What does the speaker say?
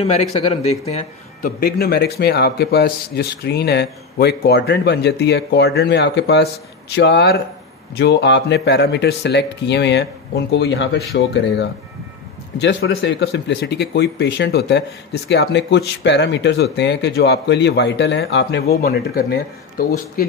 Numerics अगर हम देखते हैं तो बिग न्यूमेरिक्स में आपके पास जो स्क्रीन है वो एक क्वाड्रेंट बन जाती है। क्वाड्रेंट में आपके पास चार जो आपने पैरामीटर सेलेक्ट किए हुए हैं उनको वो यहाँ पर शो करेगा। Just for the sake of simplicity के कोई पेशेंट होता है जिसके आपने कुछ पैरामीटर्स होते हैं कि जो आपके लिए वाइटल हैं, आपने वो मॉनिटर करने हैं, तो उसके।